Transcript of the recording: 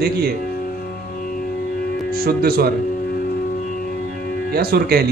देखिए शुद्ध स्वर या सुर कह।